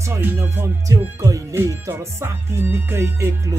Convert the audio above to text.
छैन भन्थ्यौ कहिले, तर साथी निकै एक्लो।